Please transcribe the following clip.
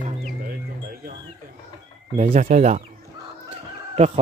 Ntawd yog thiab yom. Rau qhov.